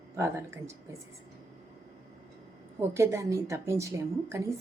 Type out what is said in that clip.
పాదాలకు అని చెప్పేసి. ఓకే, దాన్ని తప్పించలేము, కానీ.